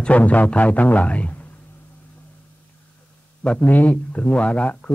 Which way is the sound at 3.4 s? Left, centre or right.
Left.